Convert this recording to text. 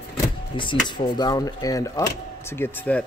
These seats fold down and up to get to that